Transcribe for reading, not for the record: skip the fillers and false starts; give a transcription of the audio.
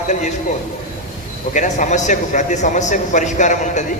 చేసుకోవద్దు, ఓకేనా? ప్రతి సమస్యకు పరిష్కారం ఉంటుంది.